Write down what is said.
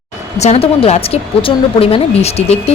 জানো তো বন্ধুরা, আজকে প্রচণ্ড পরিমাণে বৃষ্টি, দেখতেই।